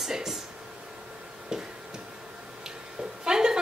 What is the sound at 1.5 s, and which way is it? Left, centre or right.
Tick-tock, centre.